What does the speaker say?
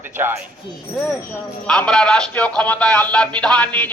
চাই। আমরা রাষ্ট্রীয় ক্ষমতায় আল্লাহর বিধান নিয়ে।